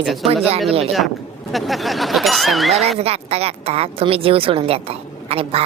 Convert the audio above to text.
म्हणजे आम्ही येडे. इथे 100 रन्स गाठता गाठता तुम्ही जीव सोडून देताय आणि.